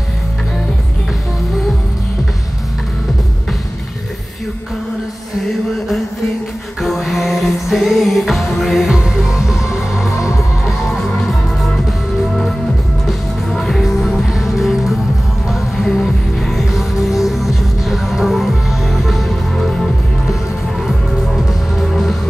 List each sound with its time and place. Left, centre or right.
6.8 s music: centre
10.1 s music: left
11.0 s music: centre
13.0 s music: centre
21.7 s music: centre